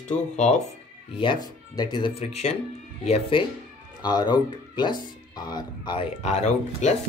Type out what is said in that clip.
To half F, that is a friction, FA R out plus RI, R out plus.